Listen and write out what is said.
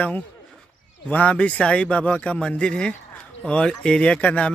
हूँ। वहाँ भी साईं बाबा का मंदिर है और एरिया का नाम।